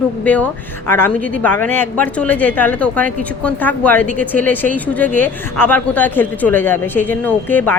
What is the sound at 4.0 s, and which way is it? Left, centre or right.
Speech, right.